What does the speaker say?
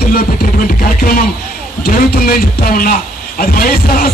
పెట్టేటువంటి కార్యక్రమం జరుగుతుందని చెప్తా ఉన్నా. అది వైఎస్ఆర్.